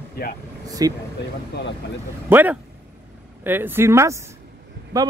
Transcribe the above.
Ya. Sí. Está llevando todas las paletas. Bueno, sin más.